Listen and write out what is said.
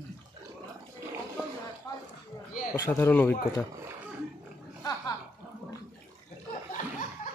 অসাধারণ অভিজ্ঞতা।